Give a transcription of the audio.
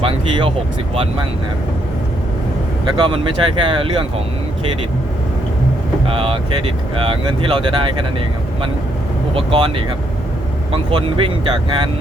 บางที่ก็ 60 วันมั่งนะครับ แล้วก็มันไม่ใช่แค่เรื่องของเครดิต เงินที่เราจะได้แค่นั้นเองครับ มันอุปกรณ์อีกครับ บางคนวิ่งจากงาน